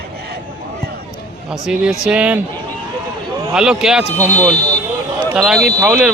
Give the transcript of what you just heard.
ভাসিয়ে দিয়েছেন, ভালো ক্যাচ ভম্বল। তার আগেই ফাউলের।